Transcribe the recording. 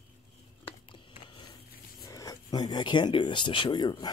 Maybe I can do this to show you.